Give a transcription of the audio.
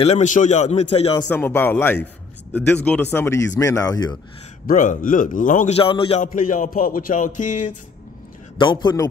And let me show y'all, let me tell y'all something about life. This go to some of these men out here. Bruh, look, long as y'all know y'all play y'all part with y'all kids, don't put no